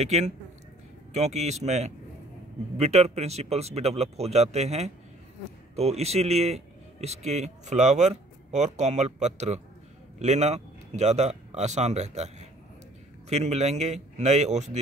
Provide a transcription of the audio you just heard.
लेकिन क्योंकि इसमें बिटर प्रिंसिपल्स भी डेवलप हो जाते हैं, तो इसीलिए इसके फ्लावर और कोमल पत्र लेना ज़्यादा आसान रहता है। फिर मिलेंगे नए औषधि।